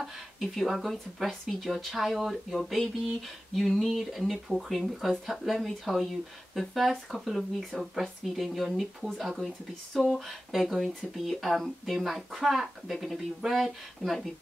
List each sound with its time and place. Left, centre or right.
0.7 s speech: centre